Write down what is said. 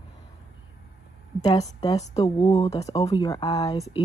That's the wool that's over your eyes.